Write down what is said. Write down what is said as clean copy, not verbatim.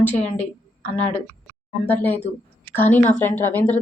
చేయండి అన్నాడు. నంబర్ లేదు. కానీ నా ఫ్రెండ్ రవీంద్ర.